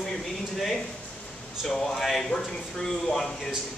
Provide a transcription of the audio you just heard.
Your meeting today. So I worked him through on his